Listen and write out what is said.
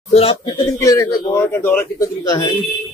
Sir, आप कितने दिन के लिए रहेंगे? गोवा का दौरा कितने दिन का है?